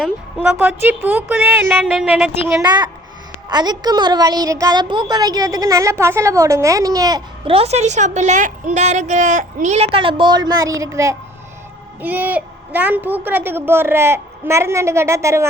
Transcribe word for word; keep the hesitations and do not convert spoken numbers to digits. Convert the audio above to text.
உங்கள் கொச்சி பூக்குதே இல்லைன்னு நினச்சிங்கன்னா அதுக்கும் ஒரு வழி இருக்குது. அதை பூக்க வைக்கிறதுக்கு நல்ல பசலை போடுங்க. நீங்கள் க்ரோசரி ஷாப்பில் இந்த இருக்கிற நீல கலர் போல் மாதிரி இருக்கிற இது தான் பூக்கிறதுக்கு போடுற மருந்துன்னு கேட்டால் தருவாங்க.